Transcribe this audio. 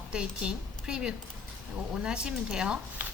Updating preview 이거 on 하시면 돼요.